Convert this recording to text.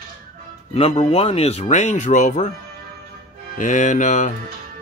Number 1 is Range Rover, and